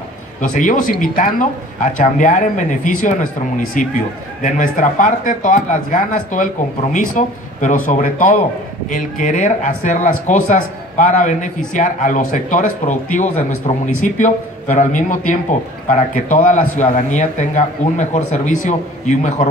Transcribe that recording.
Los seguimos invitando a chambear en beneficio de nuestro municipio. De nuestra parte, todas las ganas, todo el compromiso, pero sobre todo el querer hacer las cosas para beneficiar a los sectores productivos de nuestro municipio, pero al mismo tiempo para que toda la ciudadanía tenga un mejor servicio y un mejor